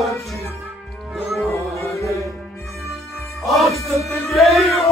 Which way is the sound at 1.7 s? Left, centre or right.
Left.